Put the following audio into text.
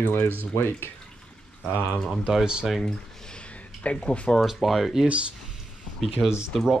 Liters a week. I'm dosing Aquaforest Bio S because the rot